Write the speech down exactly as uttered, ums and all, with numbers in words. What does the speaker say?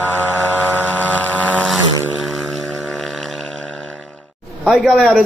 Aí, galera.